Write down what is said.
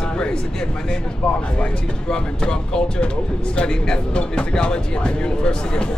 Praise. Again, my name is Bongo. I teach drum and drum culture, studied ethnomusicology at the University of